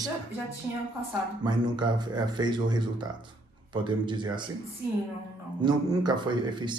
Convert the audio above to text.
Já tinha passado. Mas nunca fez o resultado, podemos dizer assim? Sim, não, não. Nunca foi eficiente.